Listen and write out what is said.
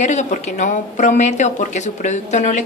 O porque no promete o porque su producto no le